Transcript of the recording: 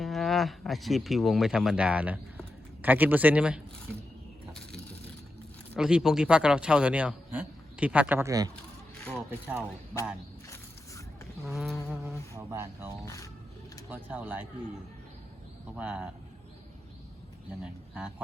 อาชีพพี่วงไม่ธรรมดานะ ขายกินเปอร์เซ็นต์ใช่ไหม กินครับกินเปอร์เซ็นต์ แล้วที่พงที่พักเราเช่าแถวนี้เอา ฮะ ที่พักเราพักยังไง ก็ไปเช่าบ้าน อืม เช่าบ้านเขาก็เช่าหลายที่อยู่ เพราะว่ายังไงหา